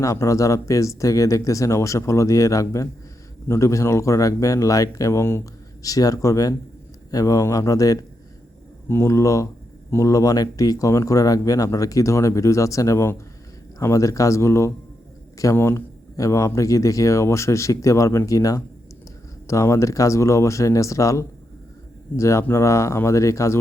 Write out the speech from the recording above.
আপনারা যারা পেজ থেকে দেখতেছেন অবশ্যই ফলো দিয়ে রাখবেন, নোটিফিকেশন অল করে রাখবেন, লাইক এবং শেয়ার করবেন এবং আপনাদের মূল্যবান একটি কমেন্ট করে রাখবেন আপনারা কী ধরনের ভিডিও যাচ্ছেন এবং আমাদের কাজগুলো কেমন এবং আপনি কি দেখে অবশ্যই শিখতে পারবেন কি না। তো আমাদের কাজগুলো অবশ্যই ন্যাচারাল, যে আপনারা আমাদের এই কাজগুলো।